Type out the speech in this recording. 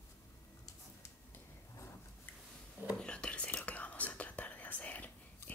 Lo tercero que vamos a tratar de hacer.